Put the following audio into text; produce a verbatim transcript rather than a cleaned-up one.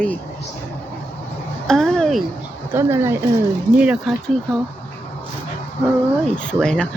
เอ้ย ต้นอะไรเอ่ย นี่นะคะชื่อเขา เอ้ย สวยนะคะ